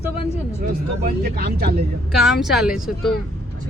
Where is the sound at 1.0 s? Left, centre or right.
Right.